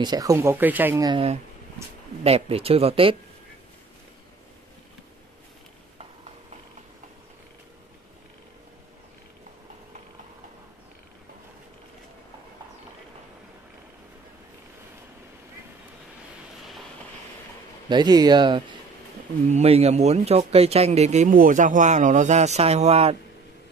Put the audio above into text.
Sẽ không có cây chanh đẹp để chơi vào Tết. Đấy thì mình muốn cho cây chanh đến cái mùa ra hoa nó ra sai hoa.